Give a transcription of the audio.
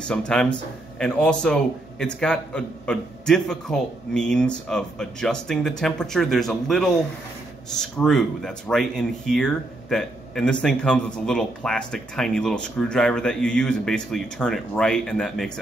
Sometimes. And also, it's got a difficult means of adjusting the temperature. There's a little screw that's right in here that, and this thing comes with a little plastic tiny little screwdriver that you use, and basically you turn it right and that makes it